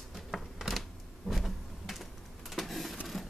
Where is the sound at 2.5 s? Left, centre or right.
Centre.